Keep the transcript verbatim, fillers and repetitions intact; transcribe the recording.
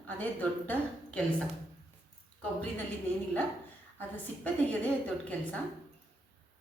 ಅದೇ ದೊಡ್ಡ ಕೆಲಸ. ಕೊಬ್ಬರಿನಲ್ಲಿ ಏನಿಲ್ಲ, ಅದು ಸಿಪ್ಪೆ ತೆಗೆಯೋದೇ ದೊಡ್ಡ ಕೆಲಸ.